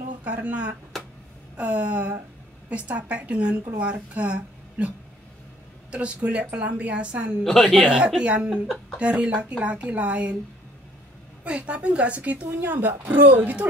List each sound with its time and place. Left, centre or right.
0.2 s speech: right
7.4 s speech: centre
7.8 s speech: centre
11.4 s speech: centre
12.4 s speech: right